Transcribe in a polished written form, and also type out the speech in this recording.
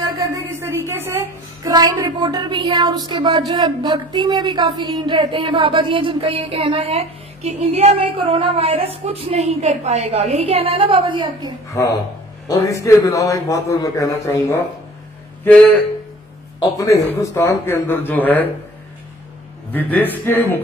कर दे किस तरीके से क्राइम रिपोर्टर भी हैं और उसके बाद जो है भक्ति में भी काफी लीन रहते हैं। बाबा जी हैं जिनका ये कहना है कि इंडिया में कोरोना वायरस कुछ नहीं कर पाएगा। यही कहना है ना बाबा जी आपके? हाँ, और इसके अलावा एक बात और मैं कहना चाहूंगा कि अपने हिंदुस्तान के अंदर जो है विदेश के।